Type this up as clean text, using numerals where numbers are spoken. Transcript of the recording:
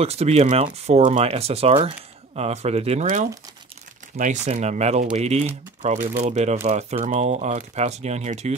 Looks to be a mount for my SSR for the DIN rail. Nice and metal weighty, probably a little bit of thermal capacity on here too,